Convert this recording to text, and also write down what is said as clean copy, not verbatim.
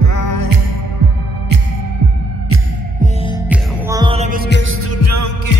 One of us gets too drunk.